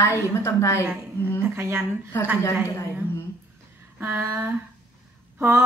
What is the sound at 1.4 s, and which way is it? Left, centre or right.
Speech, right.